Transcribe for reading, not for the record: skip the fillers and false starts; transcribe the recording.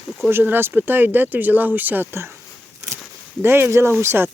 Кожен раз питають, де ти взяла гусята. Де я взяла гусята?